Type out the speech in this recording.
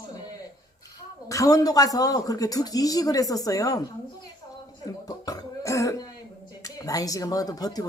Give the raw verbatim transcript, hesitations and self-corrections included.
강원도 가서 그렇게 두 이식을 했었어요. 방송에서 사실 어떻게 보여주느냐의 문제지. 만식은 뭐도 버티고.